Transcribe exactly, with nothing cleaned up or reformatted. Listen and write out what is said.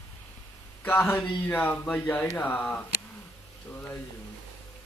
ကာနီနာမရိုင်းတာကျော်လိုက်ရင်။